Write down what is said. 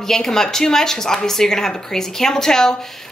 Yank them up too much because obviously you're gonna have a crazy camel toe.